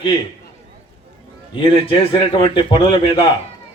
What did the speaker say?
ఈయన చేసినటువంటి పనుల మీద.